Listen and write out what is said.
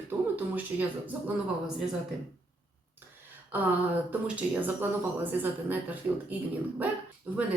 Тому, що я запланувала зв'язати Netherfield Evening Bag. В мене